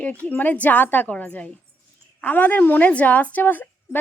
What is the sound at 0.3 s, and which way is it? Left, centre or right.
A woman's voice, left.